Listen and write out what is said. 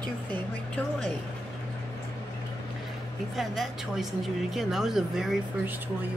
Your favorite toy. You've had that toy since you were a kid. That was the very first toy you